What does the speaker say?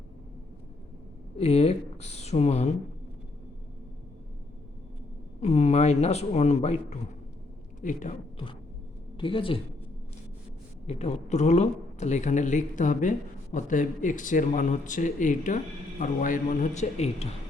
X সমান -1/2, এটা উত্তর। ঠিক আছে, এটা উত্তর হলো। তাহলে এখানে লিখতে হবে, অতএব এক্সের মান হচ্ছে এইটা আর ওয়াইয়ের মান হচ্ছে এইটা।